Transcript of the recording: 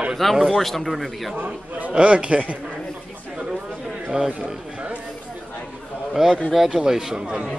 Now I'm divorced, I'm doing it again. Okay. Okay. Well, congratulations.